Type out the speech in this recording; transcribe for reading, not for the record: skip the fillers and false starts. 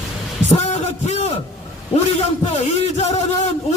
사아가 키운 우리 경포 일 잘하는.